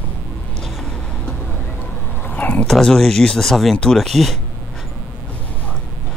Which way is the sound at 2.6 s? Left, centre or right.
Centre.